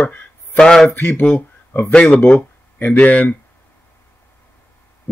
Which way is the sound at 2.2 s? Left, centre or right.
Left.